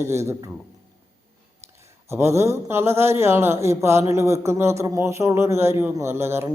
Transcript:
ചെയ്തിട്ടുള്ളൂ. അപ്പോൾ അത് നല്ല കാര്യമാണ്. ഈ പാനൽ വെക്കുന്നത് അത്ര മോശമുള്ളൊരു കാര്യമൊന്നുമല്ല. കാരണം.